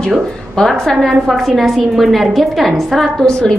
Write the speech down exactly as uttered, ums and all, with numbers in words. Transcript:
Pelaksanaan vaksinasi menargetkan seratus lima.